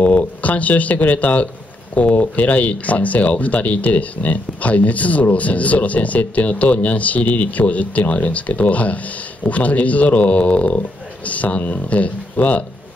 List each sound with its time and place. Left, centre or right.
0.0 s speech: left